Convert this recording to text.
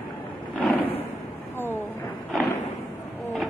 Oh. Oh.